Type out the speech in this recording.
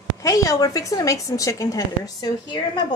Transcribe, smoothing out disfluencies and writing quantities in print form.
Hey y'all, we're fixing to make some chicken tenders. So here in my bowl,